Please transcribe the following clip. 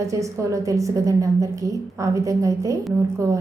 చేసుకోవాలో తెలుసు కదండి అందరికీ. ఆ విధంగా అయితే నూరుకోవాలి.